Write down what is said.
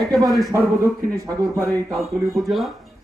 একেবারে সর্বদক্ষিণে সাগর পাড়ে এই তালতলী উপজেলা।